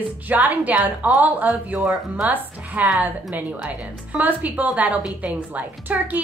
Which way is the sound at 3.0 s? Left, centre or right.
Right.